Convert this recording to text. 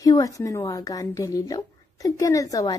ህይወት ምን ዋጋ እንደሌለው ትገነዘባለህ።